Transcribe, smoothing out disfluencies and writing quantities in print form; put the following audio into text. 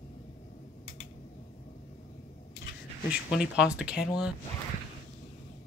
Which when he pause the camera.